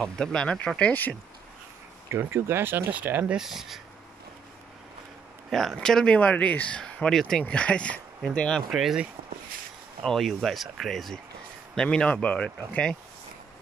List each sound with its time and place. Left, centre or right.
0.0 s speech: centre
2.0 s speech: right
3.3 s speech: centre
5.5 s speech: centre
8.6 s speech: centre
10.0 s speech: centre
11.7 s speech: centre